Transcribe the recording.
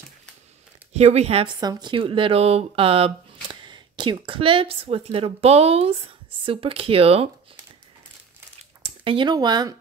Here we have some cute little cute clips with little bows. Super cute. And you know what?